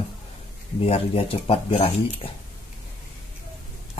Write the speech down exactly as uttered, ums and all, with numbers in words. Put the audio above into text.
Biar dia cepat birahi.